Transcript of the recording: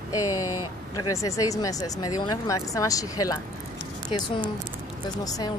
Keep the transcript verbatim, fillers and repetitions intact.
Eh, regresé seis meses, me dio una enfermedad que se llama Shigella, que es un, pues no sé, un